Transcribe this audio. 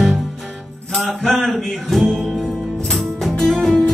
Nakarmi chód.